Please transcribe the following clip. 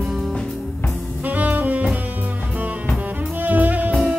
(no speech)